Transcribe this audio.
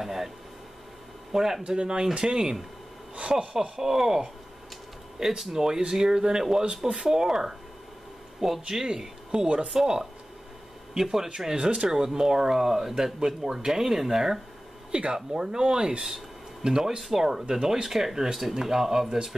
What happened to the 19? Ho ho ho! It's noisier than it was before. Well, gee, who would have thought? You put a transistor with more gain in there, you got more noise. The noise floor, the noise characteristic of this